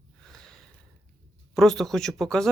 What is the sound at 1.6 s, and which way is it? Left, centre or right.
Speech, centre.